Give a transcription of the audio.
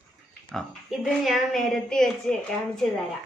ഇത് ഞാൻ നിരത്തി വെച്ച് കാണിച്ചു തരാം.